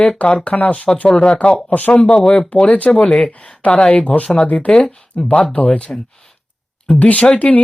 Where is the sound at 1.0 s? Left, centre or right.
Left.